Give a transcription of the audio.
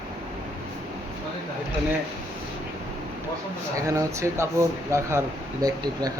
এখানে হচ্ছে কাপড় রাখার, ব্যাগ টেক রাখার।